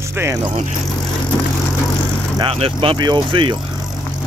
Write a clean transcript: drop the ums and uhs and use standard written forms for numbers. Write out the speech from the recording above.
Stand on out in this bumpy old field.